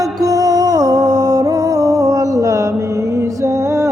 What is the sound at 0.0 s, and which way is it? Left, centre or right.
Music, right.